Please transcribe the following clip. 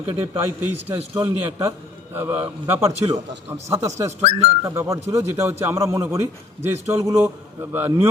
মার্কেটে প্রায় 23টা স্টল নিয়ে একটা ব্যাপার ছিল, 27টা স্টল নিয়ে একটা ব্যাপার ছিল, যেটা হচ্ছে আমরা মনে করি যে স্টলগুলো নিয়ম।